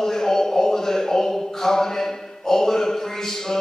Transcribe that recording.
Over the old covenant, over the priesthood.